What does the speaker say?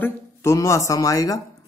दोनों सम आएगा।